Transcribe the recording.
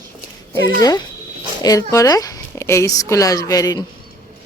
এই যে এরপরে এই স্কুল আসবে এরিন।